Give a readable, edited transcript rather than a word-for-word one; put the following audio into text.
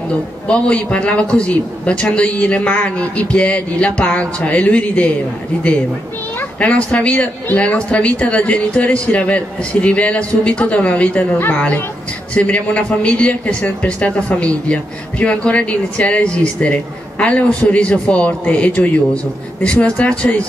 Bovo gli parlava così, baciandogli le mani, i piedi, la pancia, e lui rideva, rideva. La nostra vita da genitore si rivela subito da una vita normale. Sembriamo una famiglia che è sempre stata famiglia, prima ancora di iniziare a esistere. Ale ha un sorriso forte e gioioso, nessuna traccia di